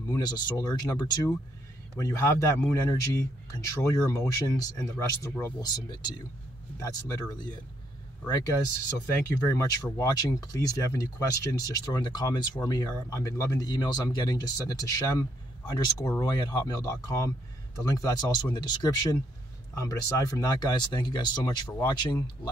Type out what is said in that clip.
Moon as a soul urge number 2. When you have that moon energy, control your emotions and the rest of the world will submit to you. That's literally it. All right, guys, so thank you very much for watching. Please, if you have any questions, just throw in the comments for me. Or I've been loving the emails I'm getting. Just send it to shem_roy@hotmail.com. The link for that's also in the description. But aside from that, guys, thank you guys so much for watching.